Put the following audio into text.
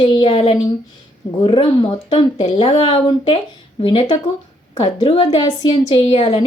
చెయ్యాలని, గుర్రం మొత్తం తెల్లగా ఉంటే వినతకు కద్రువ దాస్యం చెయ్యాలని.